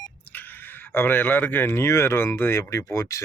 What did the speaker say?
அப்புறம் எல்லாருக்கும் new year வந்து எப்படி போச்சு?